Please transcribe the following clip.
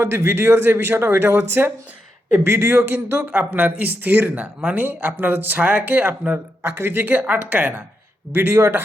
মধ্যে ভিডিওর যে বিষয়টা ওইটা হচ্ছে, ভিডিও কিন্তু আপনার স্থির না, মানে আপনার ছায়াকে আপনার আকৃতিকে আটকায় না। ভিডিও একটা।